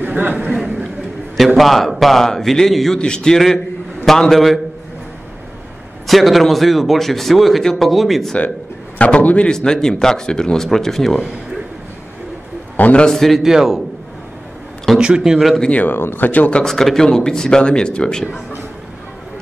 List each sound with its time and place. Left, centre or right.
0.0 s speech: right
1.3 s a man's voice: centre
6.0 s a man's voice: centre
8.9 s a man's voice: left
9.5 s speech: centre
12.8 s speech: left
13.1 s speech: centre
13.4 s a man's voice: centre
15.0 s speech: centre
15.7 s speech: left
16.0 s speech: left
16.3 s speech: left
16.6 s speech: centre